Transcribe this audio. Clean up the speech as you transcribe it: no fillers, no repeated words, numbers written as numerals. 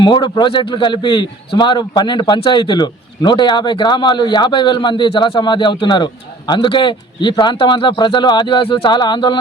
3 ప్రాజెక్టులు కలిపి సుమారు 12 పంచాయతీలు, 150 గ్రామాలు, 50,000 మంది జలసమాధి అవుతున్నారు. అందుకే ఈ ప్రాంతం అంతా ప్రజలు, ఆదివాసులు చాలా ఆందోళన.